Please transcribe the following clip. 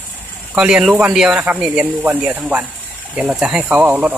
ก็เรียนรู้วันเดียวนะครับนี่เรียนรู้วันเดียวทั้งวัน เดี๋ยวเราจะให้เขาเอารถออก